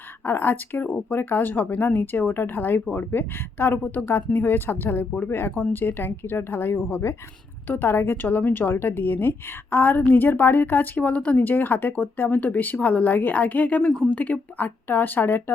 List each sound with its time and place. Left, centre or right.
0.3 s a woman's voice: left
7.7 s speech: left
13.8 s speech: centre
14.1 s speech: left